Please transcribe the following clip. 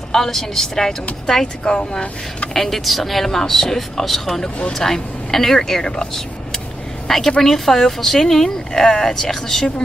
Alles in de strijd om op tijd te komen. En dit is dan helemaal suf als gewoon de calltime een uur eerder was. Nou, ik heb er in ieder geval heel veel zin in. Het is echt een super